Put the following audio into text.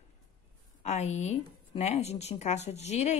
Aí, né, a gente encaixa direitinho.